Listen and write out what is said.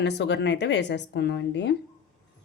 షుగర్ని అయితే వేసేసుకుందాం అండి.